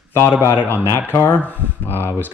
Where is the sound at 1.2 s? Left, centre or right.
Left.